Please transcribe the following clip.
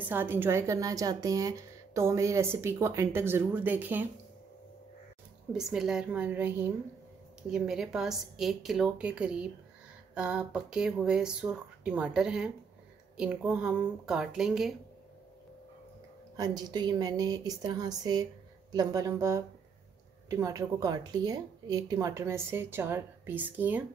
साथ एंजॉय करना चाहते हैं तो मेरी रेसिपी को एंड तक ज़रूर देखें। बिस्मिल्लाहिर्रहमानिर्रहीम। ये मेरे पास 1 किलो के करीब पके हुए सुर्ख टमाटर हैं, इनको हम काट लेंगे। हाँ जी, तो ये मैंने इस तरह से लंबा लंबा टमाटर को काट लिया है। एक टमाटर में से 4 पीस किए हैं।